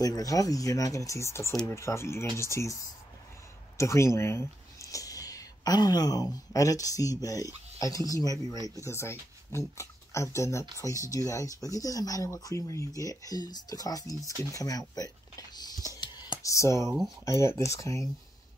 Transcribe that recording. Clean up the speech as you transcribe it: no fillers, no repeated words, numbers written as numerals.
Flavored coffee, you're not going to taste the flavored coffee. You're going to just taste the creamer. I don't know. I'd have to see, but I think he might be right because I think I've done that before. I used to do that. I used to be like, it doesn't matter what creamer you get, because the coffee is going to come out. But so I got this kind.